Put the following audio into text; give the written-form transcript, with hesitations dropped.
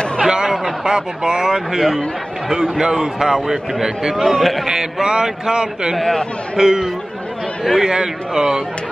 Jonathan Papelbon, who knows how we're connected, and Brian Compton, who we had.